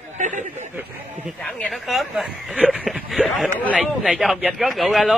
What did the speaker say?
Chẳng nghe nó khớp mà. Này cho hột vịt rót rượu ra luôn.